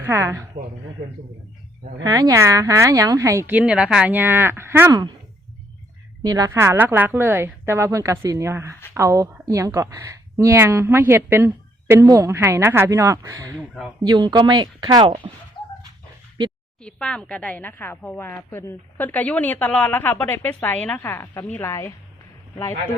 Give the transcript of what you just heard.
ค่ะ หาหญ้าหาหยังให้กินนี่แหละค่ะหญ้าห้ำนี่ละค่ะลักๆเลย แต่ว่าเพิ่นกสินี่ค่ะ เอาอิหยังก็แยงมาเฮ็ดเป็นหม่งให้นะคะ พี่น้อง ยุงก็ไม่เข้า ปิดที่ฟาร์มก็ได้นะคะ เพราะว่าเพิ่นก็อยู่นี่ตลอดแล้วค่ะบ่ได้ไปไสนะคะ ก็มีหลายหลายตัว